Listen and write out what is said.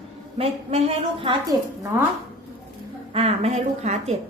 ไม่ให้ลูกค้าเจ็บเนาะ ไม่ให้ลูกค้าเจ็บ